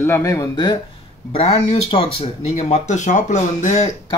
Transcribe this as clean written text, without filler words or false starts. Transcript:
எல்லாமே வந்து brand new stocks. நீங்கள் மற்ற ஷாப்பில் வந்து